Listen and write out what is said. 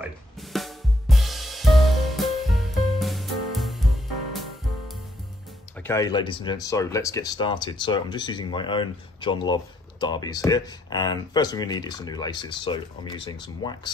Okay, ladies and gents, so let's get started. So I'm just using my own John Lobb Derbies here, and first thing we need is some new laces. So I'm using some wax.